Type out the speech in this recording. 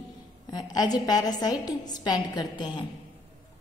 As a parasite spend करते हैं।